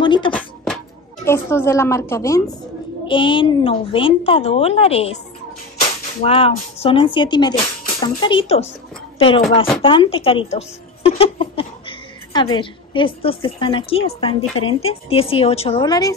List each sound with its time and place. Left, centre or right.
0.0 s a sound: centre
1.2 s a woman's voice: centre
9.8 s a woman's voice: centre